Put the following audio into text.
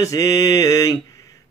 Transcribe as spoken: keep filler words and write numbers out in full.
ብእሲ።